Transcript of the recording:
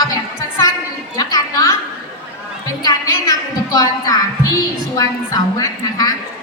แบบสั้นๆแล้วกันเนาะ เป็นการแนะนำอุปกรณ์จากพี่สุวรรณเสามัดนะคะ